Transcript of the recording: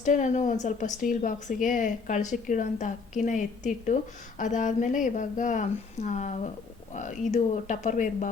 ನಾನು ಒಂದು ಸ್ವಲ್ಪ ಸ್ಟೀಲ್ ಬಾಕ್ಸಿಗೆ ಕಳಶಕ್ಕಿಡುವಂಥ ಅಕ್ಕಿನ ಎತ್ತಿಟ್ಟು, ಅದಾದಮೇಲೆ ಇವಾಗ ಇದು ಟಪ್ಪರ್ವೇರ್.